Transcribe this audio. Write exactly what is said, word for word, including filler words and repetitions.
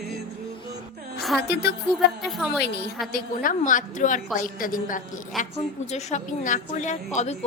হাতে তো খুব একটা সময় নেই, হাতে গোনা মাত্র আর কয়েকটা দিন বাকি। এখন পুজোর শপিং না করলে আর কবে?